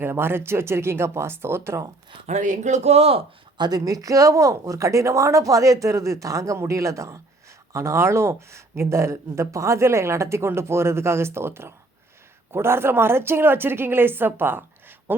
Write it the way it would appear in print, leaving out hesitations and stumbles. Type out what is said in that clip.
எங்களை மறைச்சி வச்சிருக்கீங்கப்பா, ஸ்தோத்திரம். ஆனால் எங்களுக்கோ அது மிகவும் ஒரு கடினமான பாதையை தருது, தாங்க முடியல தான். ஆனாலும் இந்த இந்த பாதையில் எங்களை நடத்தி கொண்டு போகிறதுக்காக ஸ்தோத்திரம். கூடாரத்தில் மறைச்சிங்களை வச்சுருக்கீங்களே ஏசப்பா.